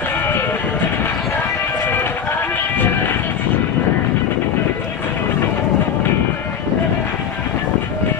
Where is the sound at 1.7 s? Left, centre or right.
Left.